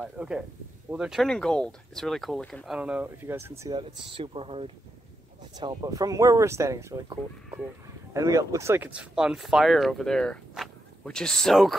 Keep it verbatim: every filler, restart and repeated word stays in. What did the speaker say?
Okay, well, they're turning gold. It's really cool looking. I don't know if you guys can see that. It's super hard to tell, but from where we're standing, it's really cool. Cool. And we got, looks like it's on fire over there, which is so cool.